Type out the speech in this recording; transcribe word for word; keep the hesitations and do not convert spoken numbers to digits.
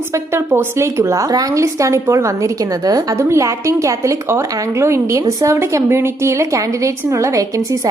Inspector പോസ്റ്റിലേക്കുള്ള rank list ആണ് ഇപ്പോൾ വന്നിരിക്കുന്നത്. അതും Latin Catholic or Anglo Indian reserved കമ്മ്യൂണിറ്റിയിലെ കാൻഡിഡേറ്റ്സിനുള്ള vacancies.